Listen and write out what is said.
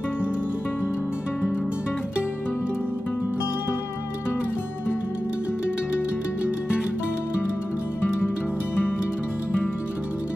(no speech)